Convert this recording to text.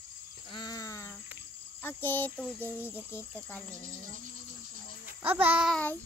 Okey, tu je video kita kali ni. Bye-bye.